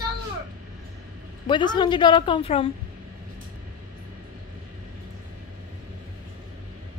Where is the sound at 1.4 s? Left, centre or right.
Centre.